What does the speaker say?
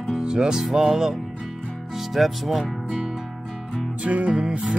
Just follow steps 1, 2, and 3.